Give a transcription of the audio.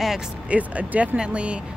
is definitely